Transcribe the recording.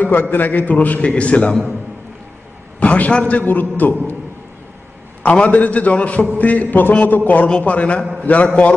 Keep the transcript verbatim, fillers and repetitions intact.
কয়েকদিন আগে তুরস্কে গেছিলাম। ভাষার যে গুরুত্ব, আমাদের যে জনশক্তি প্রথমত কর্ম পারে না, যারা কর্ম।